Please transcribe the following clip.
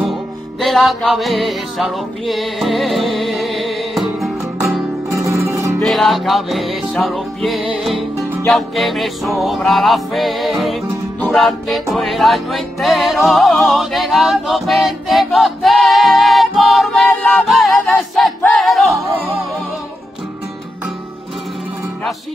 De la cabeza a los pies, de la cabeza a los pies, y aunque me sobra la fe, durante todo el año entero, llegando Pentecostés, por verla me desespero. Nací.